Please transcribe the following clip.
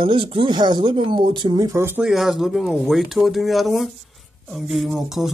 And this Groot has a little bit more, to me personally, it has a little bit more weight to it than the other one. I'm getting more close.